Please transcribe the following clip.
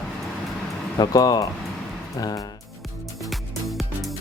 แล้วก็